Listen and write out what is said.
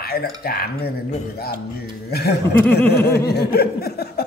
Đã chán nên nước để ăn như.